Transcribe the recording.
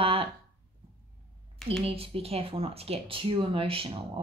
But you need to be careful not to get too emotional.